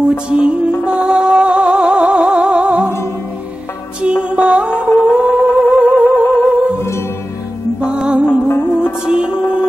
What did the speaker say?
金邦，金邦不，邦不金。